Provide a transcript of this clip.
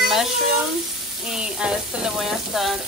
Mushrooms, y a esto le voy a estar